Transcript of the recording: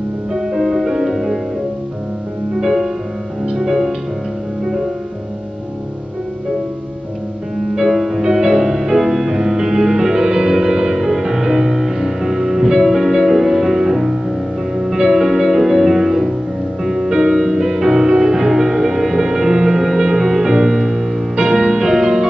(no speech)